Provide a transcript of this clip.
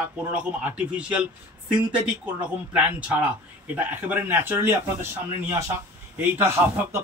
কোনো রকম artificial synthetic কোনো রকম প্ল্যান ছাড়া এটা একেবারে ন্যাচারালি আপনাদের সামনে নিয়ে আসা। এইটা half of the